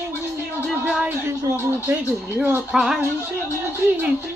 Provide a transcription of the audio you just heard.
Your.